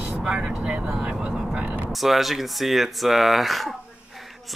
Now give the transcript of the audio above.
Smarter today than I was on Friday. So as you can see, it's